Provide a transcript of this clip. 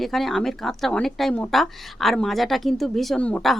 এখানে আমের কাঁধটা অনেকটাই মোটা আর মাজাটা কিন্তু ভীষণ মোটা।